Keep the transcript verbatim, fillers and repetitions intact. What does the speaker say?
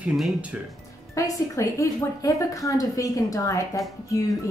You need to. Basically, eat whatever kind of vegan diet that you